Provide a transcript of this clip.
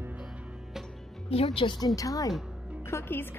You're just in time. Cookies.